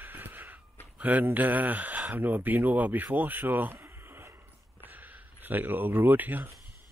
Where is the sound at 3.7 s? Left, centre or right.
Right.